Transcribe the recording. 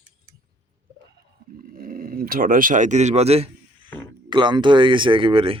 6:37 বাজে, ক্লান্ত হয়ে গেছে একেবারে।